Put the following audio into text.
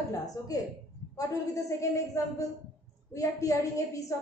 Glass. Okay. What will be the second example? We are tearing a piece of